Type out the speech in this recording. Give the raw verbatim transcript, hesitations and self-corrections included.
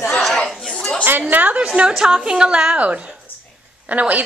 And now there's no talking allowed. And I want you